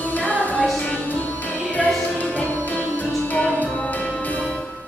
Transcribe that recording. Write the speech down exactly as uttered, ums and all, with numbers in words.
На гроші, дітки, гроші, день і ніч полюблю.